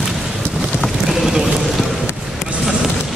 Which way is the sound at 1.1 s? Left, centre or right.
Centre.